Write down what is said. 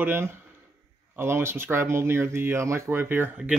Put in, along with some scribe mold near the microwave here. Again,